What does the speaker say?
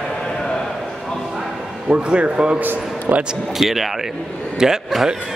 We're clear, folks. Let's get out of here. Yep.